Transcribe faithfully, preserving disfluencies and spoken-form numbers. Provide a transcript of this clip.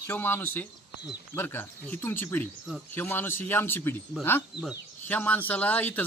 ह्यो माणूस आहे बर का, ही तुमची पिढी, ह्यो माणूस ही आमची पिढी. हा, बर. ह्या माणसाला इथं.